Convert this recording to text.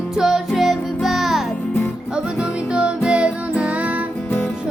সে বিবাদ, অবদমিত বেদনা।